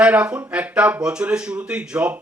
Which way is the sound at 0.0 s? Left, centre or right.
Centre.